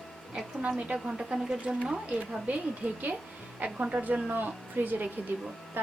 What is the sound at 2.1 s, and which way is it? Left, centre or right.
A woman's voice, right.